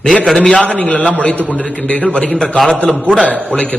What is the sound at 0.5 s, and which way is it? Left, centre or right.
A man's voice, left.